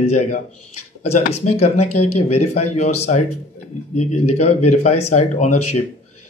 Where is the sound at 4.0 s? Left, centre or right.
Left.